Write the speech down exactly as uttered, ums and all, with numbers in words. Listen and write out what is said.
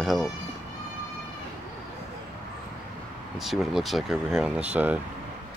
Help. Let's see what it looks like over here on this side.